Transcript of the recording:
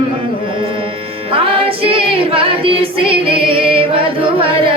ಆಶೀರ್ವದಿಸಿರಿ ವಧುವರ.